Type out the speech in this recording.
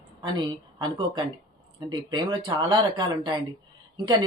అని అనుకోకండి. అంటే ప్రేమలో చాలా రకాలు ఉంటాయండి. ఇంకా.